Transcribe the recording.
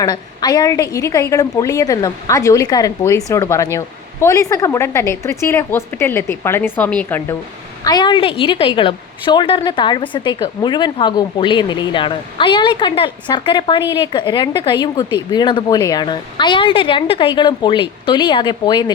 അയാളുടെ ഇരു കൈകളും പൊള്ളിയതെന്നും ആ ജോലിക്കാരൻ പോലീസിനോട് പറഞ്ഞു. പോലീസ് സംഘം ഉടൻ തന്നെ തൃച്ചിയിലെ ഹോസ്പിറ്റലിലെത്തി പളനിസ്വാമിയെ കണ്ടു. അയാളുടെ ഇരു കൈകളും ഷോൾഡറിന് താഴ്വശത്തേക്ക് മുഴുവൻ ഭാഗവും പൊള്ളിയ നിലയിലാണ്. അയാളെ കണ്ടാൽ ശർക്കരപ്പാനിയിലേക്ക് രണ്ട് കൈയും കുത്തി വീണതുപോലെയാണ്. അയാളുടെ രണ്ട് കൈകളും പൊള്ളി തൊലിയാകെ പോയ.